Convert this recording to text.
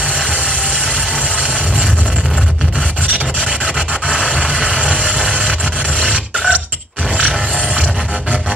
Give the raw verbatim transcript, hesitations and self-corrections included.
(no speech)